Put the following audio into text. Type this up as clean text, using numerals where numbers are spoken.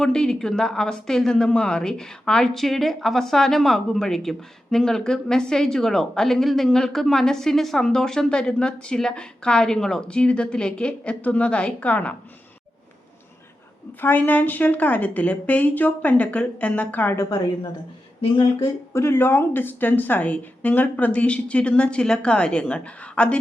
കൊണ്ടിരിക്കുന്ന അവസ്ഥയിൽ നിന്ന് മാറി ആഴ്ചയുടെ അവസാനമാകുമ്പോഴേക്കും നിങ്ങൾക്ക് മെസ്സേജുകളോ അല്ലെങ്കിൽ നിങ്ങൾക്ക് മനസ്സിന് സന്തോഷം തരുന്ന ചില കാര്യങ്ങളോ ജീവിതത്തിലേക്ക് എത്തുന്നതായി കാണാം. ഫൈനാൻഷ്യൽ കാര്യത്തിൽ page of pentacle എന്ന കാർഡ് പറയുന്നത് നിങ്ങൾക്ക് ഒരു ലോങ് ഡിസ്റ്റൻസായി നിങ്ങൾ പ്രതീക്ഷിച്ചിരുന്ന ചില കാര്യങ്ങൾ.